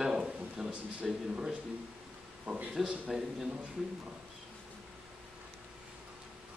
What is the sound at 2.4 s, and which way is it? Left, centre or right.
Speech, right.